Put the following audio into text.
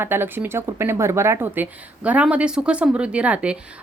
माता लक्ष्मीच्या कृपेने भरभराट होते, घरामध्ये सुखसमृद्धी राहते.